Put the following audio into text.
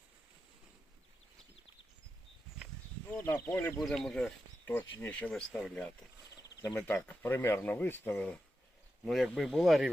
Ну, на полі будемо вже точніше виставляти. Це ми так примерно виставили. Ну, якби була.